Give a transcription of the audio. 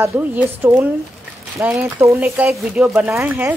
दूँ, ये स्टोन मैंने तोड़ने का एक वीडियो बनाया है।